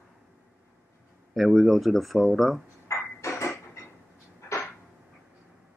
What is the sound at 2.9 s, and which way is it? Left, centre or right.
Music, left.